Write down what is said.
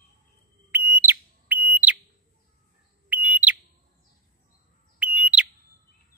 (no speech)